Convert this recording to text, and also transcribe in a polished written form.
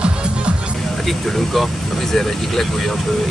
Hát itt ülünk a Wizz Air egyik legújabb.